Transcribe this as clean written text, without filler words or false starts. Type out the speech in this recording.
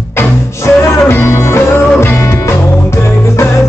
Share it fairly, don't take it.